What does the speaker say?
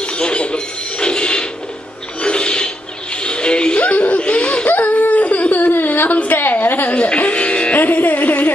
No problem. I'm scared.